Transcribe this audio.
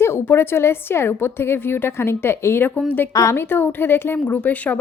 উপরে চলে এসেছি আর উপর থেকে ভিউটা খানিকটা এইরকম দেখতে। আমি তো উঠে দেখলাম গ্রুপের সবাই।